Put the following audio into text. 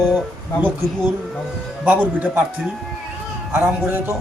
Lakshmipur Baburbhita part 3। আর আমগরে তো।